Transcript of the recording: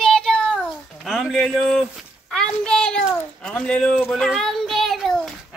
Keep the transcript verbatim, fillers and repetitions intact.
आम ले लो, आम ले लो, आम ले लो, बोलो। आम ले लो।